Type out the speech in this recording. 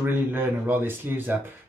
Really learn and roll their sleeves up.